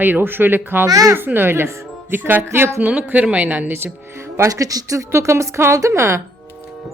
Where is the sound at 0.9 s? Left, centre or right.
Right.